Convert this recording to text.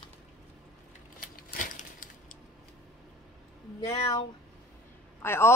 Now, I